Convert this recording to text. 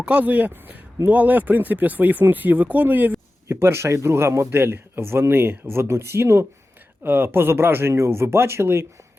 Показує. Ну, але, в принципі, свої функції виконує. І перша, і друга модель, вони в одну ціну. По зображенню ви бачили.